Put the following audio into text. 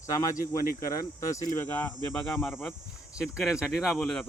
सामाजिक वनीकरण तहसील विभागामार्फत शेतकऱ्यांसाठी राबवलं जातं.